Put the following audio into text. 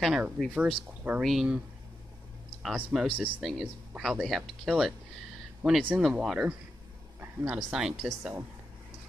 Kind of reverse chlorine osmosis thing is how they have to kill it when it's in the water. I'm not a scientist, so.